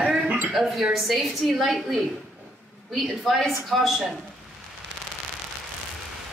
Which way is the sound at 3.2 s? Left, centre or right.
Centre.